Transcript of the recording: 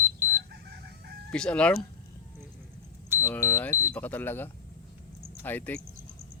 Fish alarm? Alright, iba ka talaga. High-tech.